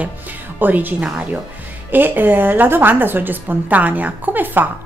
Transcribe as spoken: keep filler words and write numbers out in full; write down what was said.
Originario. E eh, la domanda sorge spontanea: come fa